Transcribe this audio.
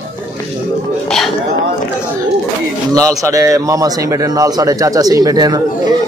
نال ساݙے ماما سئیں ٻیٹھے ہن، نال ساݙے چاچا سئیں ٻیٹھے ہن۔